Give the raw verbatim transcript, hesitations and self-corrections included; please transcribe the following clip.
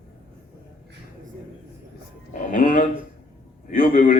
म्हणूनच योग्य वेळी.